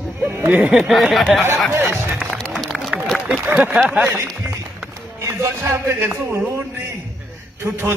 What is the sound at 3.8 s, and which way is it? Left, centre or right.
Speech, centre.